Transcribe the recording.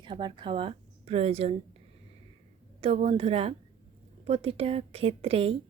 খাবার খাওয়া প্রয়োজন। তো বন্ধুরা, প্রতিটা ক্ষেত্রেই।